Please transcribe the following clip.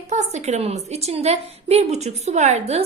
Pasta kremamız için de 1,5 su bardağı.